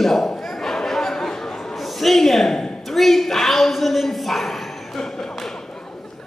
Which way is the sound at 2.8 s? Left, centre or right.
Centre.